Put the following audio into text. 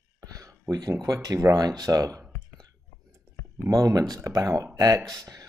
We can quickly write, so moments about x.